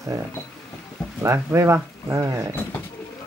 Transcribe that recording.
哎，来喂吧，来。